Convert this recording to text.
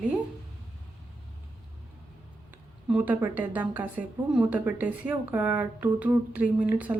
మూత పెట్టేద్దాం కాసేపు. మూత పెట్టేసి ఒక 2 to 3 minutes.